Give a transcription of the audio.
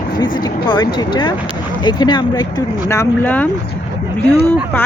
Visiting point এটা। এখানে আমরা একটু নামলাম। ব্লু।